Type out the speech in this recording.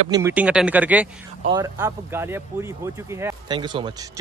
अपनी meeting attend करके, और अब गाड़ियाँ पूरी हो चुकी है। Thank you so much.